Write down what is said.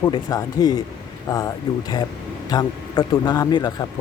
ผู้โดยสารที่ อยู่แถบทางประตูน้ำนี่แหละครับ